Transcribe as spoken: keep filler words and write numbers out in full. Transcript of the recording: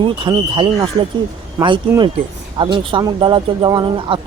जीवितहानी झाली नसल्याची माहिती मिळते. अग्निशामक दलाच्या जवानांनी.